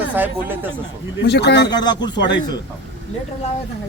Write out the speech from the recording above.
साहेब बोलले तसंच होतं. म्हणजे काय? आधार कार्ड दाखवून सोडायचं.